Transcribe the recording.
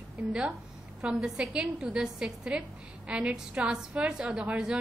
in the from the second to the sixth rib, and its transverse or the horizontal.